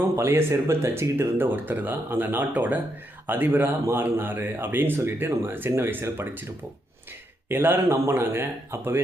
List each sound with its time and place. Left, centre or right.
0.2 s speech: right
7.4 s speech: right